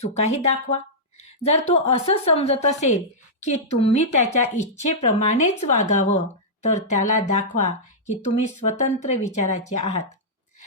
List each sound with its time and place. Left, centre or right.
0.0 s speech: left